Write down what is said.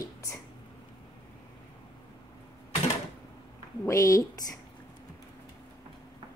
Wait.